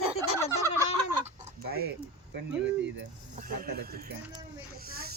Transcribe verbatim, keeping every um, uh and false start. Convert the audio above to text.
Bye कन्नी होती इथं हाताला चिटकन.